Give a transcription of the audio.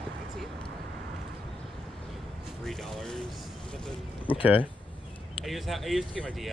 $3 something. Okay. I used to get my DS.